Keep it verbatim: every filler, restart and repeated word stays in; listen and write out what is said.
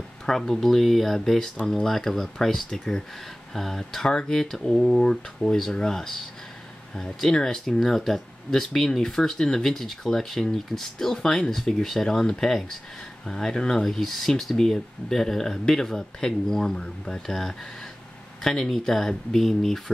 Probably uh, based on the lack of a price sticker, uh, Target or Toys R Us. Uh, it's interesting to note that this being the first in the vintage collection, you can still find this figure set on the pegs. Uh, I don't know, he seems to be a bit, a, a bit of a peg warmer, but uh, kind of neat uh, being the first.